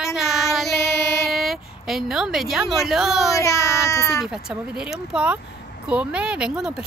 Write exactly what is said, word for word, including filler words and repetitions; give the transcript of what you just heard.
Canale e non vediamo l'ora, così vi facciamo vedere un po' come vengono.